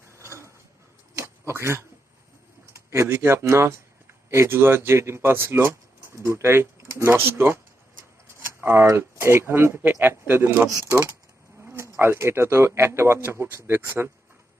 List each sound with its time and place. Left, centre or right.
0.1 s mechanisms: right
1.1 s a sound: right
2.7 s speech: right
8.4 s a sound: right
9.0 s speech: right
10.7 s speech: right
11.6 s speech: right